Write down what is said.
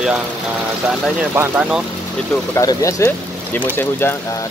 Yang seandainya bahan tanah itu perkara biasa di musim hujan.